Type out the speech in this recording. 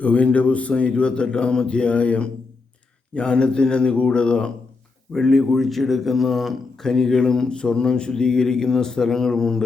യോബിന്റെ പുസ്തകം 28-ാം അധ്യായം. ജ്ഞാനത്തിന്റെ നിഗൂഢത. വെള്ളി കുഴിച്ചെടുക്കുന്ന ഖനികളും സ്വർണം ശുദ്ധീകരിക്കുന്ന സ്ഥലങ്ങളുമുണ്ട്.